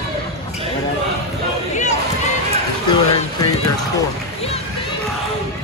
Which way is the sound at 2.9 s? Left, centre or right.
Centre.